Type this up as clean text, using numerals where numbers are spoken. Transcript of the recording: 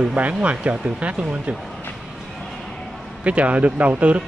Bán ngoài chợ tự phát luôn anh chị. Cái chợ được đầu tư rất.